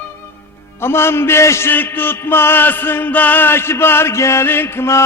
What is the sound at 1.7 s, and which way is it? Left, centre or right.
Music, left.